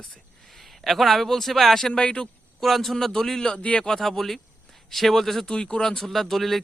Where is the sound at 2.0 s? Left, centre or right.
Left.